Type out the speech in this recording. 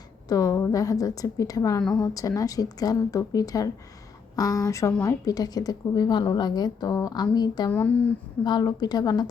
তো দেখা যাচ্ছে পিঠা বানানো হচ্ছে না। শীতকাল তো পিঠার সময় পিঠা খেতে খুবই ভালো লাগে। তো আমি তেমন ভালো পিঠা বানাতে